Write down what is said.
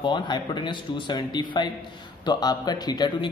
Upon hypotenuse 275। तो आपका theta 2।